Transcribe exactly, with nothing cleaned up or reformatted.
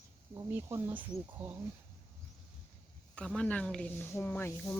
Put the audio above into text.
บ่มีคนมาซื้อของ ก็มานั่งเล่นห่มไม้ห่ม